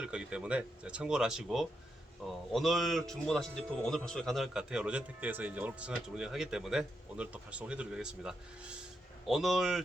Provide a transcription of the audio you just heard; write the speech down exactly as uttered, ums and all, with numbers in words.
거기 때문에 참고를 하시고 어, 오늘 주문하신 제품은 오늘 발송이 가능할 것 같아요. 로젠택배에서 이제 오늘부터 생산 운영하기 때문에 오늘 또 발송을 해드리겠습니다. 오늘.